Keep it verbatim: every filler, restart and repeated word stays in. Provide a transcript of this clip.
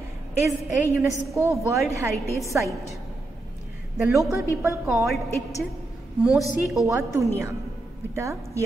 Is a UNESCO World Heritage Site. The local people called it Mosi Oa Tunya. बेटा, ये।